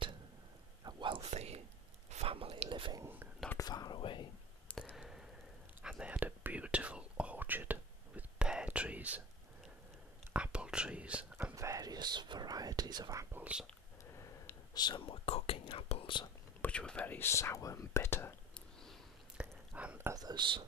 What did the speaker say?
A wealthy family living not far away, and they had a beautiful orchard with pear trees, apple trees, and various varieties of apples. Some were cooking apples, which were very sour and bitter, and others